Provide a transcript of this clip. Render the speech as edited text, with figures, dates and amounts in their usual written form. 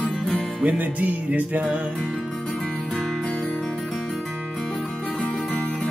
When the deed is done.